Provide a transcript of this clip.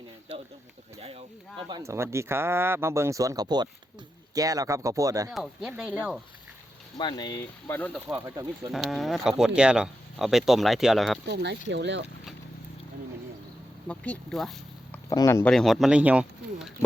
เนี่ยเจ้าต้องไปขยายเอาบ้าน สวัสดีครับ มาเบิงสวนข้าวโพด แก่แล้วครับข้าวโพดอ่ะ แล้วเก็บได้แล้ว บ้านในบ้านโน้นตะคอเขาเจ้ามีสวน ข้าวโพดแก่แล้วเอาไปต้มหลายเทื่อแล้วครับ ต้มหลายเขียวแล้ว อันนี้มันเนี่ย บักพริกดัว ฟังนั่นบ่ได้หดมันเลยเหี่ยว อืม